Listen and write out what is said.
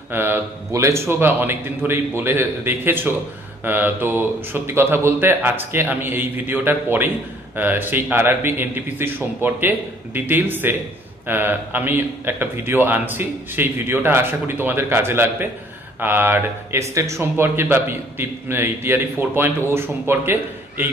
বলেছো বা অনেকদিন ধরেই বলে রেখেছো। তো সত্যি কথা বলতে আজকে আমি এই ভিডিওটার পরেই সেই আরআরবি এনটিপিসি সম্পর্কে ডিটেইলসে আমি একটা ভিডিও আনছি। সেই ভিডিওটা আশা করি তোমাদের কাজে লাগবে। আর এস্টেট সম্পর্কে বা টিআরই 4.0 সম্পর্কে এই